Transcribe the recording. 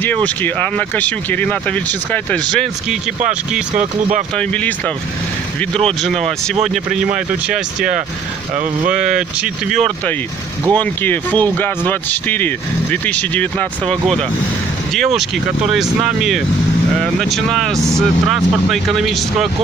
Девушки Анна Кощук и Рената Вильчинскайте, женский экипаж Киевского клуба автомобилистов Відродженого, сегодня принимает участие в четвертой гонке Full Gas 24 2019 года. Девушки, которые с нами, начиная с транспортно-экономического